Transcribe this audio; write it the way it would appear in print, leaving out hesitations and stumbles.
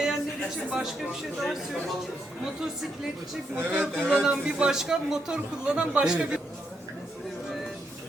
Bilmeyenler için başka bir şey daha söyleyeyim. Motosikletçi, motor kullanan bir başka, motor kullanan başka bir. Evet.